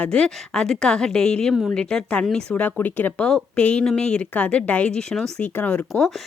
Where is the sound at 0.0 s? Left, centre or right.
Centre.